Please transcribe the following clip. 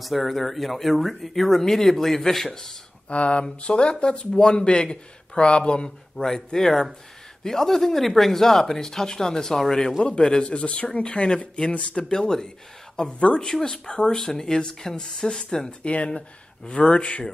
They're you know, irremediably vicious. So that's one big problem right there. The other thing that he brings up, and he's touched on this already a little bit, is a certain kind of instability. A virtuous person is consistent in virtue.